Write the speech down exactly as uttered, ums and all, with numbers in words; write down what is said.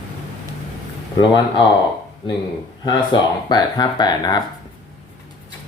ผลรางวัลออกหนึ่งห้าสองแปดห้าแปดนะครับ